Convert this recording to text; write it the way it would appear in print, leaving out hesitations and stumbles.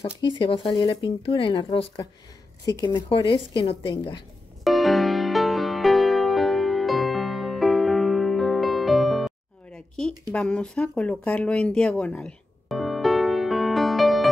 Aquí se va a salir la pintura en la rosca, así que mejor es que no tenga. Ahora aquí vamos a colocarlo en diagonal.